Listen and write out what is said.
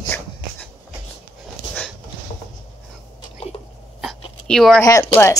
You are headless.